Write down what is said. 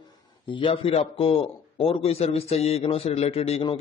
या फिर आपको और कोई सर्विस चाहिए इग्नो से रिलेटेड, इग्नो।